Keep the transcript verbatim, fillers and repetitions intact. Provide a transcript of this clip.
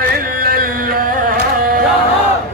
इल्लल्लाह।